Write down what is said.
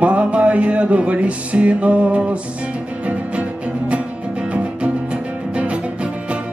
Мама, еду в Лисий Нос.